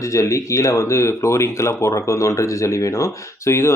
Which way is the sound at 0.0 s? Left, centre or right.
Left.